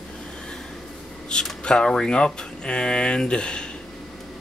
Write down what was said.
It's powering up, and